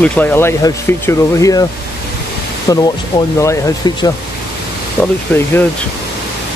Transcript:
Looks like a lighthouse feature over here. Don't know what's on the lighthouse feature. That looks pretty good.